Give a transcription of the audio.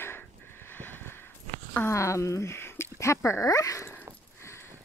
Pepper.